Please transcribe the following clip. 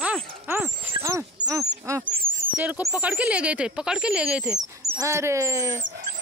तेरे को पकड़ के ले गए थे, पकड़ के ले गए थे। अरे।